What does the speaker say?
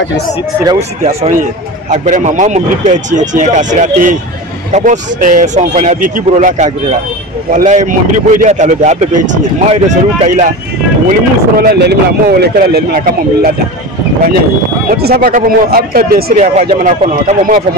Siraw situation ye a gbɛrɛ ma mobili bɛɛ tiɲɛ tiɲɛ ka sira tɛ yen ka bɔ sɔnfana bi k'i bolo la k'a gɛrɛ la walayi mobili boyi de talo bɛ a bɛɛ bɛ tiɲɛ maa yɛrɛ sɔrɔ ka i la woli mun sɔrɔla lɛli min na m'o wele kɛra lɛli min na ka mobili lada wa ɲɛ ye mo tɛ safa k'a fɔ mo a bɛ kɛ bɛn siriya fɔ jamana kɔnɔ k'a fɔ mo fɔ.